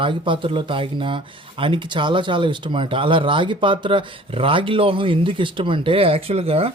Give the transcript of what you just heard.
రాగి పాత్రలో తాగినా ఆయనకి చాలా చాలా ఇష్టం అంట. అలా రాగి పాత్ర, రాగి లోహం ఎందుకు ఇష్టం అంటే యాక్చువల్గా.